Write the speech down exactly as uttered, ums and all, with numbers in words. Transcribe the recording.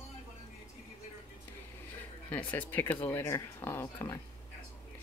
And it says pick of the litter. Oh, come on.